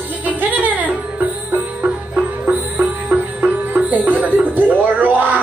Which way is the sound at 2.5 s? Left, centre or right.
Right.